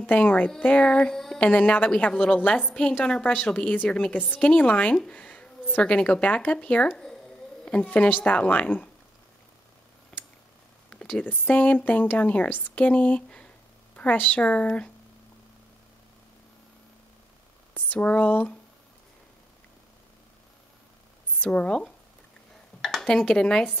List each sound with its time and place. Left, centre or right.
0.0 s a woman's voice: centre
1.4 s a woman's voice: centre
10.1 s a sound: centre
11.2 s a woman's voice: centre
17.7 s speech: left
21.4 s a woman's voice: centre